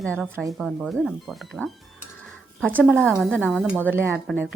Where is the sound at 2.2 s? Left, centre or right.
Centre.